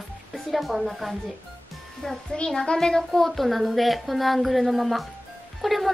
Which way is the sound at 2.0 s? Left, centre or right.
Centre.